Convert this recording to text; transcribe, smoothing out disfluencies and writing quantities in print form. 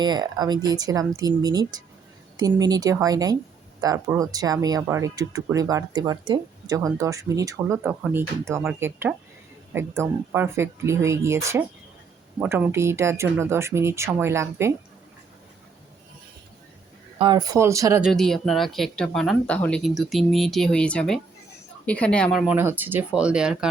আমি দিয়েছিলাম 3 মিনিট, 3 মিনিটে হয় নাই। তারপর হচ্ছে আমি আবার একটু একটু করে বাড়তে বাড়তে যখন 10 মিনিট হলো তখনই কিন্তু আমার কেকটা একদম পারফেক্টলি হয়ে গিয়েছে। মোটামুটি এটার জন্য 10 মিনিট সময় লাগবে। আর ফল ছাড়া যদি আপনারা কেকটা বানান তাহলে কিন্তু 3 মিনিটে হয়ে যাবে। এখানে আমার মনে হচ্ছে যে ফল দেওয়ার কারণে।